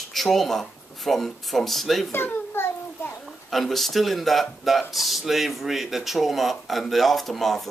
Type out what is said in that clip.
Trauma from slavery. And we're still in that slavery, the trauma and the aftermath.